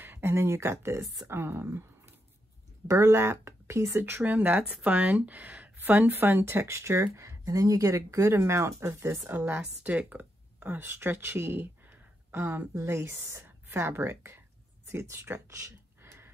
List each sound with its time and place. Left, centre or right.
0.0 s a sound: right
0.3 s speech: right
4.2 s speech: right
8.4 s speech: right
9.5 s speech: right
12.7 s a woman's voice: right